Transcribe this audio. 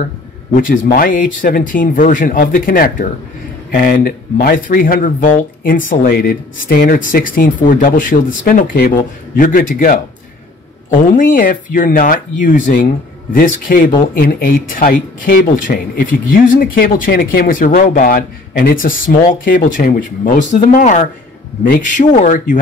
Which is my H17 version of the connector, and my 300 volt insulated standard 16-4 double shielded spindle cable, you're good to go. Only if you're not using this cable in a tight cable chain. If you're using the cable chain that came with your robot and it's a small cable chain, which most of them are, make sure you